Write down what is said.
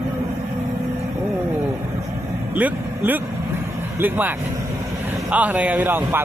โอ้ ลึก ลึก ลึกมาก เอา นะครับพี่น้องฝาก